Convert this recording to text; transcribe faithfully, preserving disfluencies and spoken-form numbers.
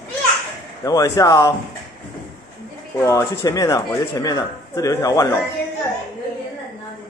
等我一下哦，我去前面了，我去前面了，这里有一条腕龙。有点冷。